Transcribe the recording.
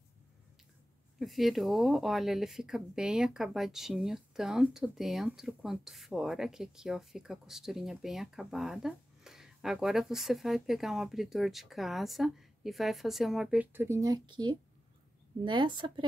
Virou, olha, ele fica bem acabadinho, tanto dentro quanto fora, que aqui, ó, fica a costurinha bem acabada. Agora, você vai pegar um abridor de casa e vai fazer uma aberturinha aqui nessa.